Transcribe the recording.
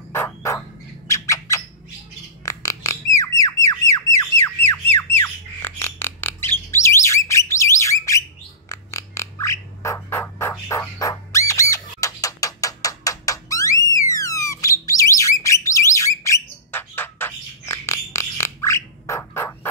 (no speech)